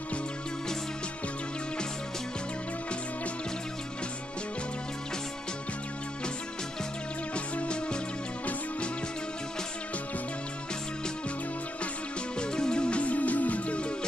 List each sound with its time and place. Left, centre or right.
7.3 s music: left
12.4 s music: centre